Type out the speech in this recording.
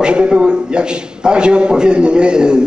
Żeby był jakiś bardziej odpowiedni.